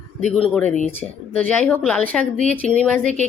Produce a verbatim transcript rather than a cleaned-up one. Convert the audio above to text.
দ্বিগুণ করে দিয়েছে। তো যাই হোক, লাল শাক দিয়ে চিংড়ি মাছ দিয়ে কে।